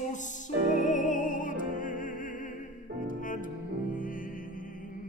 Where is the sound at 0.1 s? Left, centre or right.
Left.